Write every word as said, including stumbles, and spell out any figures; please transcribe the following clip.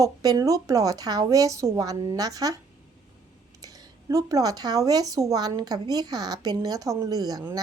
เป็นรูปหล่อท้าวเวสสุวรรณนะคะ รูปหล่อท้าวเวสสุวรรณค่ะพี่ๆค่ะเป็นเนื้อทองเหลืองนะ